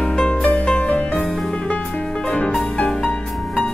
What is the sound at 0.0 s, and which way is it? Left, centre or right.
Music, left.